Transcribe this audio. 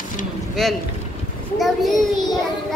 Well. W E L.